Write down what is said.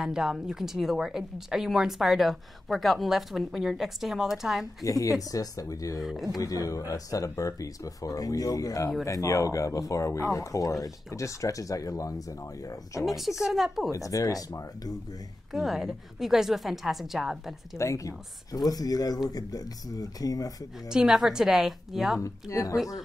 And you continue the work. Are you more inspired to work out and lift when you're next to him all the time? Yeah, he insists that we do a set of burpees before we And yoga. And yoga before we record. It just stretches out your lungs and all your joints. It makes you good in that booth. That's It's very good. smart. I do agree. Good. Well, you guys do a fantastic job. Vanessa, do you have anything Thank you. else? So what's you guys work at? This is a team effort? Team effort today. Yep. Yeah,